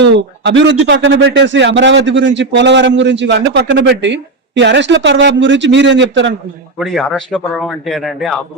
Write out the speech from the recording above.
అభివృద్ధి పక్కన పెట్టేసి, అమరావతి గురించి, పోలవరం గురించి ఇవన్నీ పక్కన పెట్టి ఈ అరెస్ట్ల పర్వం గురించి మీరేం చెప్తారు అనుకుంటున్నారు? ఇప్పుడు ఈ అరెస్ట్ల పర్వం అంటే ఏంటంటే.